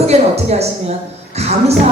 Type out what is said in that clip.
크게는 어떻게 하시면 감사.